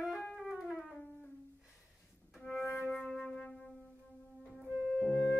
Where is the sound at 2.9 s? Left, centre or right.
Centre.